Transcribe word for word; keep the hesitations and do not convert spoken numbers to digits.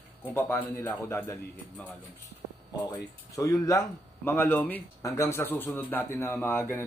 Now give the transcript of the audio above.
Kung paano nila ako dadalihin, mga loms. Okay. So yun lang, mga lomi. Hanggang sa susunod natin na mga ganito.